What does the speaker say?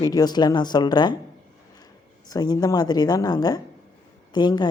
வீடியோஸில் நான் சொல்கிறேன். ஸோ இந்த மாதிரி தான் நாங்கள் தேங்காய்.